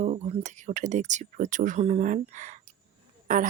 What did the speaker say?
ঘুম থেকে উঠে দেখছি প্রচুর হনুমান। আর।